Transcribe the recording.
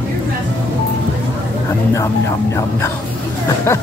Nom, nom, nom, nom.